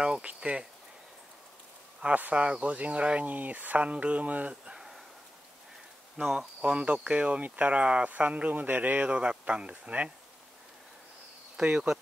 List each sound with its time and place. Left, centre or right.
0.0 s speech: right
2.1 s speech: right
4.7 s a sound: centre
6.6 s speech: right
11.6 s speech: right